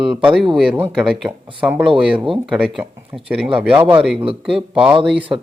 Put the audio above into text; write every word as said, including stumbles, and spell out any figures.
பதவி உயர்வும் கிடைக்கும், சம்பள உயர்வும் கிடைக்கும். சரிங்களா? வியாபாரிகளுக்கு பாதை.